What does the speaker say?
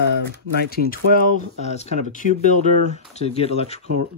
1912. It's kind of a cube builder to get electrical